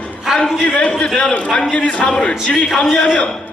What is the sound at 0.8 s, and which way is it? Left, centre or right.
A man's voice, left.